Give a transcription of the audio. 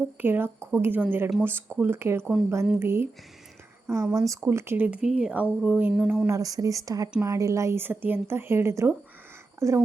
ಕೇಳೋಕೆ ಹೋಗಿದ್ವಿ, ಒಂದು ಎರಡು ಮೂರು ಸ್ಕೂಲ್ ಕೇಳ್ಕೊಂಡು ಬಂದ್ವಿ. ಒಂದು ಸ್ಕೂಲ್ ಕೇಳಿದ್ವಿ, ಅವರು ಇನ್ನೂ ನಾವು ನರ್ಸರಿ ಸ್ಟಾರ್ಟ್ ಮಾಡಿಲ್ಲ ಈ ಸತಿ ಅಂತ ಹೇಳಿದರು. ಆದ್ರೆ.